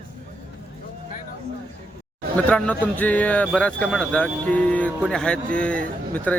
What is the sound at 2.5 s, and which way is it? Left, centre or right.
Speech, centre.